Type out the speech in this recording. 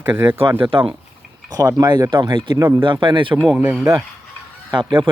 เกษตรกรจะต้อง คลอดใหม่จะต้องให้กินนมเหลืองภายในชั่วโมงหนึ่งเด้อ ครับเดี๋ยว